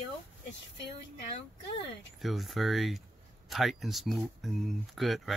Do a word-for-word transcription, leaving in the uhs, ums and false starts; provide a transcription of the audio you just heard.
It feels now good. Feels very tight and smooth and good, right?